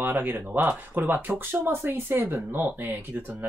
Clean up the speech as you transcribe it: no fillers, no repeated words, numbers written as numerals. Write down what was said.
らげるのは、これは局所麻酔成分の、記述にな